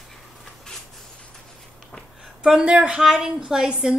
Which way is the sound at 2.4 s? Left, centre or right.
Centre.